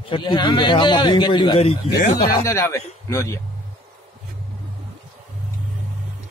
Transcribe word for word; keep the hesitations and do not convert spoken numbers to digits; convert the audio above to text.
આમાં ભીં પડી ગરી ગઈ. અંદર આવે નોરિયા.